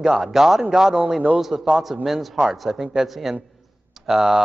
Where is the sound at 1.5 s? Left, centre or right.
Right.